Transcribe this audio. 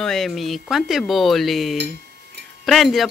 Noemi, quante bolli? Prendilo.